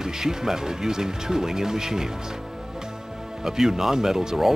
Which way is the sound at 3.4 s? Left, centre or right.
Centre.